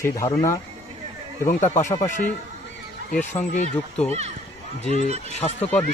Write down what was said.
সেই ধারণা এবং তার পাশাপাশি এর সঙ্গে যুক্ত যে স্বাস্থ্যকর।